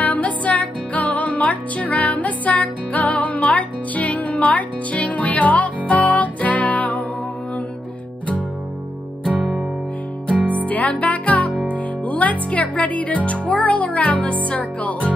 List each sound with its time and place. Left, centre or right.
0.0 s music: left
10.3 s music: right
10.6 s music: left
11.7 s speech: left